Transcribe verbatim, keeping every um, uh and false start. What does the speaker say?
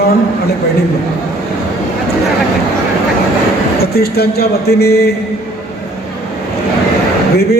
आणि बहिणींनो, प्रतिष्ठानच्या वतीने विविध.